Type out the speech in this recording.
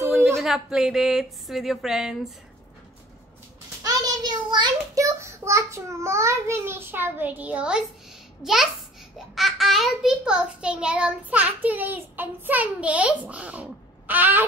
Soon we will have play dates with your friends. And if you want to watch more Vinisha videos, just I'll be posting it on Saturdays and Sundays. Wow. And